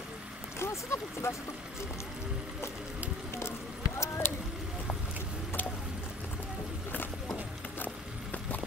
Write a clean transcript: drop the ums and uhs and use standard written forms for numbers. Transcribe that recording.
그건 수도꼭지 마, 수도꼭지.